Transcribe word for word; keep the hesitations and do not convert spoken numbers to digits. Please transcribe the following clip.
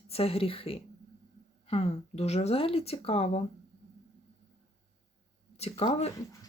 Це гріхи. Хм, дуже взагалі цікаво. Цікаве.